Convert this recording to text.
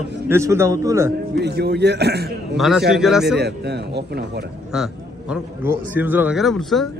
Nechi puldan bo'pti bular? Bu ikkoviga Mana shu ikkalasi? Beryapti, ha, oq bilan qora. Ha. Mana semizroq ekan bunisi.